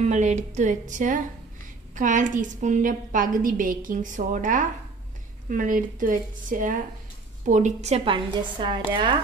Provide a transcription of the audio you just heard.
നമ്മൾ എടുത്തു വെച്ച 1/4 ടീസ്പൂണിന്റെ പകുതി ബേക്കിംഗ് സോഡ, നമ്മൾ എടുത്തു വെച്ച പൊടിച്ച പഞ്ചസാര.